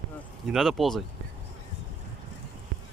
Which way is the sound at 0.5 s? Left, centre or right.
Centre.